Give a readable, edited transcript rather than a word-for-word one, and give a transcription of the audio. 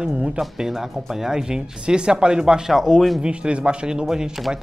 Muito a pena acompanhar a gente. Se esse aparelho baixar ou o M23 baixar de novo, a gente vai estar